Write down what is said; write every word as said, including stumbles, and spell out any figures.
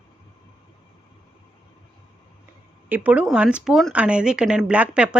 ఇప్పుడు one spoon అనేది ఇక్కడ నేను బ్లాక్ పెప్పర్.